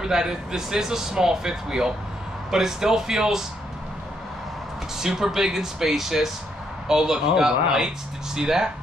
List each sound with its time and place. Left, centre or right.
0.0 s speech: centre
4.9 s speech: centre